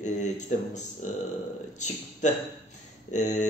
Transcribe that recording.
Kitabımız çıktı.